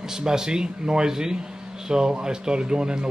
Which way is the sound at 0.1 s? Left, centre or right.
Centre.